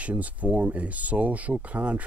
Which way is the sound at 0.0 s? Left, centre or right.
Right.